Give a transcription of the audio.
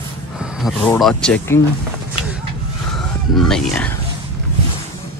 रोड़ा चेकिंग नहीं है।